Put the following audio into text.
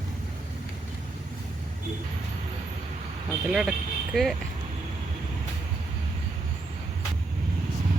അതിലിടക്ക്.